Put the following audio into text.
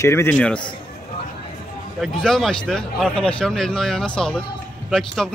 Kerim'i dinliyoruz. Ya güzel maçtı. Arkadaşlarımın eline ayağına sağlık. Rakip takım.